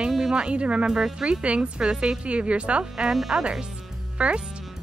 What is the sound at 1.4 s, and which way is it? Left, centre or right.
Speech, right.